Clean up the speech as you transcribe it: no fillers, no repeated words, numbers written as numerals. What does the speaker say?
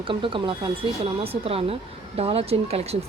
Welcome to Kamala Fancy. இப்போ நம்ம சூப்பரான dollar chain collections.